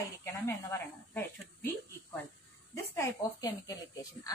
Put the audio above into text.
ആയിരിക്കണം എന്ന് പറയുന്നത്, should be equal. This type of chemical equation.